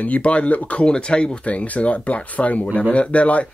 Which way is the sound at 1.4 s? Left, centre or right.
Left.